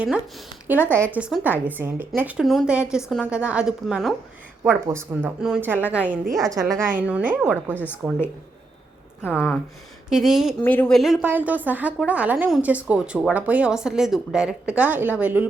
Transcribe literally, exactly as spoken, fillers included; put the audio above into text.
ఇలా తయారు చేసుకుని తాగేసేయండి. నెక్స్ట్ నూనె తయారు చేసుకున్నాం కదా, అది ఇప్పుడు మనం వడపోసుకుందాం. నూనె చల్లగా అయింది, ఆ చల్లగా అయిన నూనె వడపోసేసుకోండి. ఇది మీరు వెల్లుల్లిపాయలతో సహా కూడా అలానే ఉంచేసుకోవచ్చు, వడపోయే అవసరం లేదు. డైరెక్ట్గా ఇలా వెల్లుల్లి.